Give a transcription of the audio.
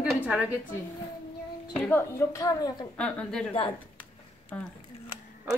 한결이 잘하겠지. 이거 이렇게 하면 약간 어, 내려. 나. 어.